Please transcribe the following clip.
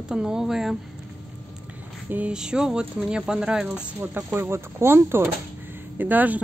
Это новое. И еще вот мне понравился вот такой вот контур. И даже